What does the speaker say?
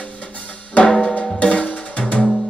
(no speech)